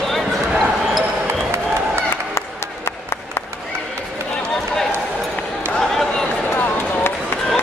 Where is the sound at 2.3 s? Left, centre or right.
Left.